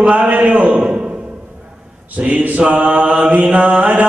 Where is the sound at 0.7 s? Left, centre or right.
Right.